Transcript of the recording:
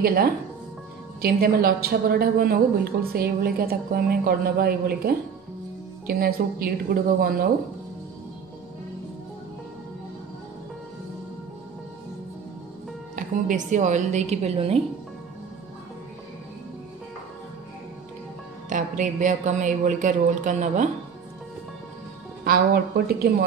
ହେଇଗଲା। ଯେମିତି ଆମେ ଲଚ୍ଛା ପରଟା ବନାଉ, ବିଲକୁଲ ସେଇଭଳିକା ତାକୁ ଆମେ କରିନେବା। ଏଇଭଳିକା ଯେମିତି ଆମେ ସବୁ ପ୍ଲେଟ୍ ଗୁଡ଼ିକ ବନାଉ। ତାକୁ ମୁଁ ବେଶୀ ଅଏଲ୍ ଦେଇକି ବେଲୁନି। ତାପରେ ଏବେ ଆକୁ ଆମେ ଏଇଭଳିକା ରୋଲ୍ କରିନେବା। ଆଉ ଅଳ୍ପ ଟିକେ।